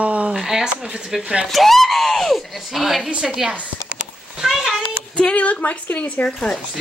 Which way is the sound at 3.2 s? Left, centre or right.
Centre.